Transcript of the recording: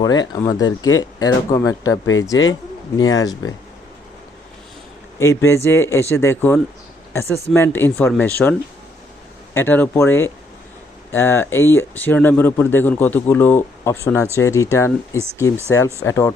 পরে আমাদেরকে এরকম একটা পেজে নিয়ে আসবে। এই পেজে এসে দেখুন অ্যাসেসমেন্ট ইনফরমেশন, এটার উপরে এই শিরোনামের উপরে দেখুন কতগুলো অপশন আছে। Return scheme self, এটা।